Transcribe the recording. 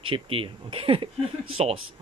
Cheap gear, okay, source.